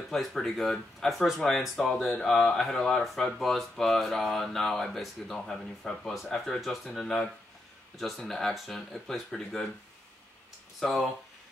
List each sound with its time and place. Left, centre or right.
0.1 s speech: centre
10.8 s speech: centre